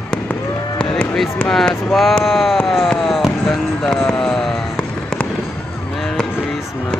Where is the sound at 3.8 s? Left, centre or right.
Centre.